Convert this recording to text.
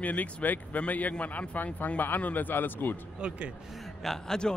Mir nichts weg. Wenn wir irgendwann anfangen, fangen wir an und das ist alles gut. Okay. Ja, also.